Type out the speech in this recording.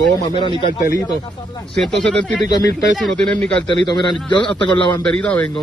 Goma, mira, ni cartelito. 170 y pico mil pesos y no tienen ni cartelito. Mira, yo hasta con la banderita vengo.